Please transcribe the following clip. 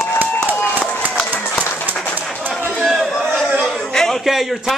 Okay, your time.